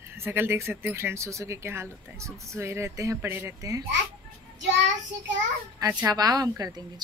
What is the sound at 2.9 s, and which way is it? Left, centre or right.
Speech, right.